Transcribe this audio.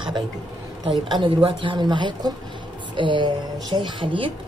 حبايبي. طيب أنا دلوقتي هعمل معاكم شاي حليب.